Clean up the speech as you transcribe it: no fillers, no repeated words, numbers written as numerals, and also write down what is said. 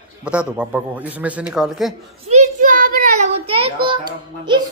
बता दो पापा को, इसमें से निकाल के। स्वीट वहाँ पर अलग होते हैं।